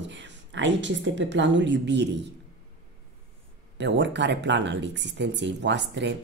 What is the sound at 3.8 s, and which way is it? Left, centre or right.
Speech, right.